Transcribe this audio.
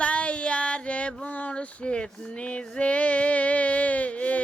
রে মুর্শিদ নিজে।